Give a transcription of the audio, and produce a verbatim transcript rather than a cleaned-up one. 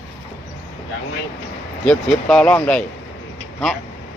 อย่างไม่ เจ็ดสิบต่อรองได้ เนาะ